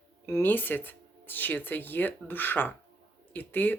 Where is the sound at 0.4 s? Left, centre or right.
Left.